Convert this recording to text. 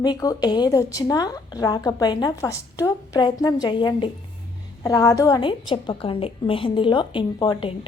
మీకు ఏది వచ్చినా రాకపోయినా ఫస్ట్ ప్రయత్నం చేయండి, రాదు అని చెప్పకండి. మెహందీలో ఇంపార్టెంట్.